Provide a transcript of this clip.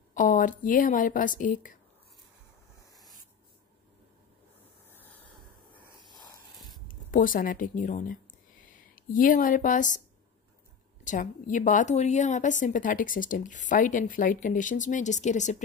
और ये हमारे पास एक पोस्टसिनेप्टिक न्यूरॉन है। ये हमारे पास, अच्छा ये बात हो रही है हमारे पास सिंपैथेटिक सिस्टम की fight and flight conditions में, जिसके रिसेप्टर।